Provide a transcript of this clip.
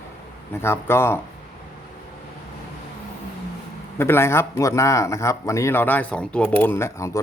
นะครับ ก็ ไม่เป็นไรครับ งวดหน้านะครับ วันนี้เราได้ 2 ตัวบนและ 2 ตัว